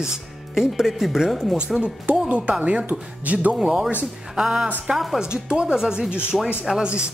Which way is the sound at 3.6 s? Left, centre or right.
Centre.